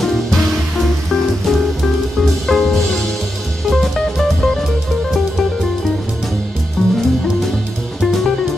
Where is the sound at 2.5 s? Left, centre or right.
Centre.